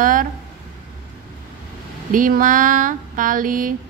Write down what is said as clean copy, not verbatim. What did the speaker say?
5 kali.